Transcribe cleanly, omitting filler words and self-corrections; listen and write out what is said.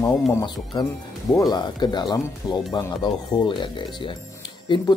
Mau memasukkan bola ke dalam lubang atau hole ya guys ya. Input.